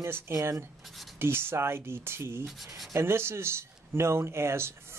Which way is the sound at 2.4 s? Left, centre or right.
Centre.